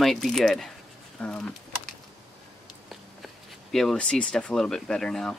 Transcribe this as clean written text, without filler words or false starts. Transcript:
Might be good. Be able to see stuff a little bit better now.